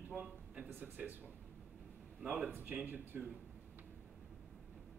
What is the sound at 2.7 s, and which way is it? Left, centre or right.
Speech, right.